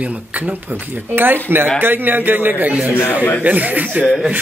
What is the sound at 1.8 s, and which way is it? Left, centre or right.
A man's voice, right.